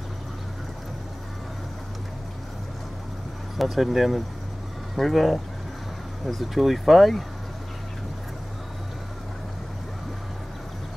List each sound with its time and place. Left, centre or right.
3.5 s speech: centre